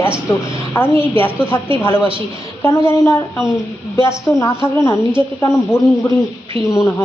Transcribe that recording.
ব্যস্ত। আর আমি এই ব্যস্ত থাকতেই ভালোবাসি। কেন জানি না, ব্যস্ত না থাকলে না নিজেকে কেন boring boring feel মনে হয়।